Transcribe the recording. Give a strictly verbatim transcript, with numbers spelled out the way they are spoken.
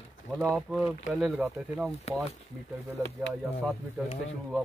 मतलब आप पहले लगाते थे ना, पाँच मीटर पे लग गया या सात मीटर से शुरू हुआ।